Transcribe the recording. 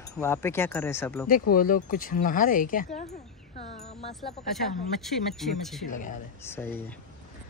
वहाँ पे क्या कर रहे हैं सब लोग? देखो, वो लोग कुछ नहा रहे हैं क्या? हाँ, मसला पकड़। अच्छा, मच्छी मच्छी मच्छी लगा रहे। सही है।